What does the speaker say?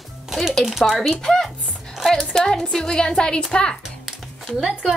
We have a Barbie Pets. All right, let's go ahead and see what we got inside each pack. Let's go